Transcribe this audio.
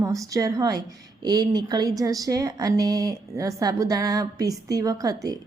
Moisture હોય એ નીકળી જશે અને સાબુદાણા પીસતી વખતે.